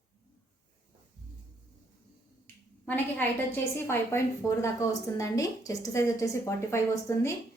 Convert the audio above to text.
మనకి హైట్ వచ్చేసి 5.4 దాకా వస్తుందండి. చెస్ట్ సైజ్ వచ్చేసి 45 వస్తుంది.